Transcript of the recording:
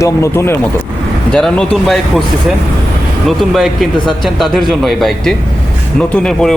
একদম নতুনের মতো। যারা নতুন বাইক খুঁজতেছেন, নতুন বাইক কিনতে চাচ্ছেন, তাদের জন্য এই বাইকটি নতুনের পরে।